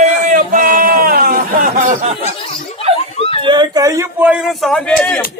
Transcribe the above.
அப்பா, என் கையை போயிரும் சாமி.